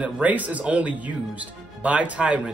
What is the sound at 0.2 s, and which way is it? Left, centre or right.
Speech, right.